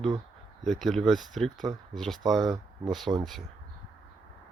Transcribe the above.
Як і ялівець стрикта, зростає на сонці.